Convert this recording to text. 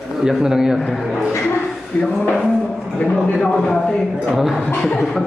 Iyak na nang iyak. Iyak mo lang. Ganyan din ako dati.